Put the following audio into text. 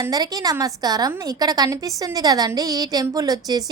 అందరికీ నమస్కారం. ఇక్కడ కనిపిస్తుంది కదండి, ఈ టెంపుల్ వచ్చేసి.